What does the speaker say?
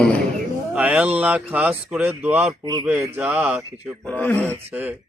আয় আল্লাহ, খাস করে দোয়ার পূর্বে যা কিছু পড়া হয়েছে।